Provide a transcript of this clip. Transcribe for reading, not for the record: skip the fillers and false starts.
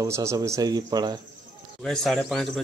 उसा सब ऐसा ही पड़ा है। गाइस 5:30 बजे।